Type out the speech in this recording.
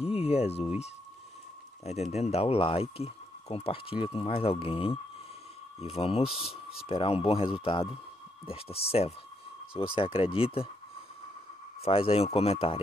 De Jesus. Tá entendendo? Dá o like, compartilha com mais alguém e vamos esperar um bom resultado desta ceva. Se você acredita, faz aí um comentário.